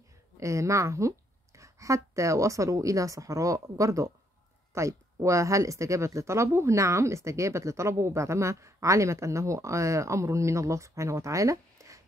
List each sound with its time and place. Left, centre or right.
0.4 s a woman's voice: right